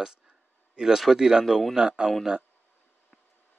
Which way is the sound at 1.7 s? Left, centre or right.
Centre.